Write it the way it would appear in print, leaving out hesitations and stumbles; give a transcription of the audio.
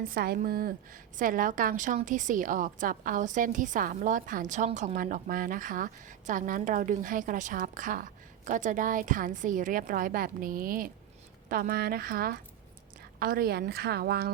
ซ้ายมือ เสร็จแล้วกางช่องที่ 4 ออกจับเอาเส้นที่ 3 ลอดผ่านช่องของมันออกมานะคะ จากนั้นเราดึงให้กระชับค่ะ ก็จะได้ฐาน 4 เรียบร้อยแบบนี้ ต่อมานะคะ เอาเหรียญค่ะวาง